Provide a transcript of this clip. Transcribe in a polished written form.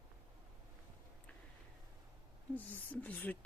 Взуття.